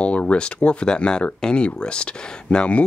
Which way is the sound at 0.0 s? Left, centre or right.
Left.